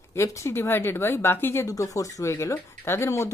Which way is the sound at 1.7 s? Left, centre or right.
Left.